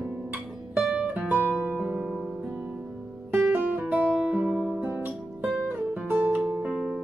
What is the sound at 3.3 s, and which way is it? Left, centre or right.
Guitar, right.